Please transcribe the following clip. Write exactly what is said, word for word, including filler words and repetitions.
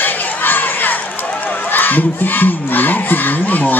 Number sixteen, Lawson Lamar.